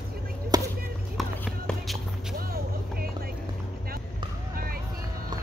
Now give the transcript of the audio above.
She like just sent out an email, and I was like, whoa, okay, like that. All right, see you all.